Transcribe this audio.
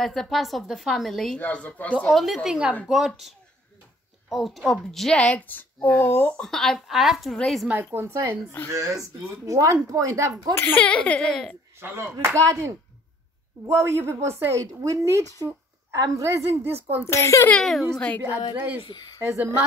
As a part of the family, Yeah, as a pastor of the only thing I've got to object or I have to raise my concerns. Yes, good. One point, I've got my concerns Shalom. Regarding what you people said. We need to. I'm raising this concern. And it needs to be My God. Addressed as a matter.